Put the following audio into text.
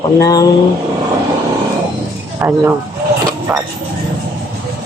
Ng ano, pot.